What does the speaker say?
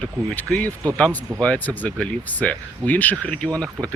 Атакують Київ, то там збивається взагалі все. У інших регіонах проти.